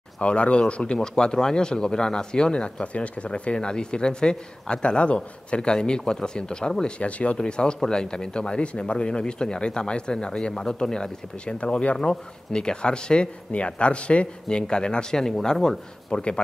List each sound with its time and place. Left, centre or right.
0.2 s speech: left
7.0 s speech: left
7.3 s speech: left